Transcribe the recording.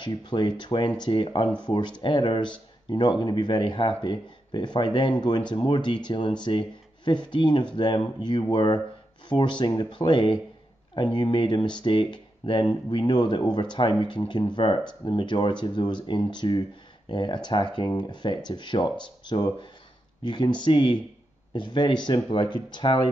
You play 20 unforced errors, you're not going to be very happy. But if I then go into more detail and say 15 of them you were forcing the play and you made a mistake, then we know that over time you can convert the majority of those into attacking effective shots. So you can see it's very simple. I could tally